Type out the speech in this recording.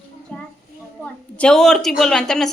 4 5. જોરથી બોલવાનું તમને.